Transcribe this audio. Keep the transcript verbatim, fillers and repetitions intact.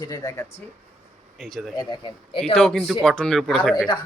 সেটাই দেখাচ্ছি। এই যে দেখেন, দেখেন, এটাও কিন্তু কটনের উপরে থাকবে। এটা।